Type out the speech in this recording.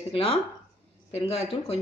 சேர்த்துக்கலாம். பெருங்காயத்தூள் கொஞ்சம்.